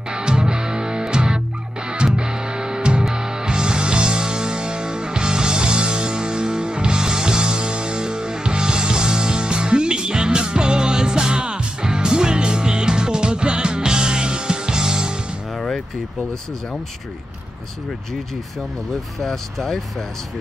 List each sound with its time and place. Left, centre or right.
0.1 s music: centre
15.5 s vehicle: centre
19.1 s speech: centre